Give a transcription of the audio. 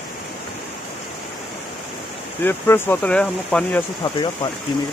ये fresh water है, हम लोग पानी ऐसे थापेगा पीने के।